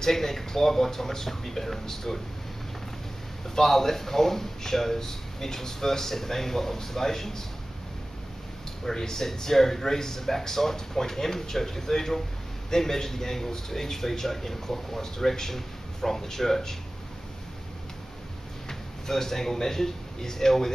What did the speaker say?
Technique applied by Thomas could be better understood. The far left column shows Mitchell's first set of angular observations, where he has set 0 degrees as a backsight to point M, the church cathedral, then measured the angles to each feature in a clockwise direction from the church. The first angle measured is L with